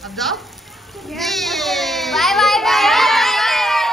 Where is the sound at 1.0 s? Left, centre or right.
Centre.